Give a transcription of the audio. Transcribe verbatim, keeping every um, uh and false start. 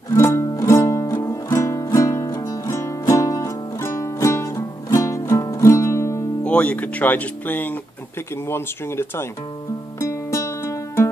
Or you could try just playing and picking one string at a time.